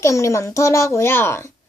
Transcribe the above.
괴물이 많더라고요.